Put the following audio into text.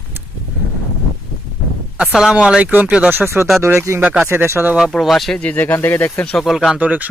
আসসালামু আলাইকুম প্রিয় দর্শক শ্রোতা, দূরে কিংবা কাছে, দেশ অথবা প্রবাসে যে যেখান থেকে দেখছেন সকলকে আন্তরিক।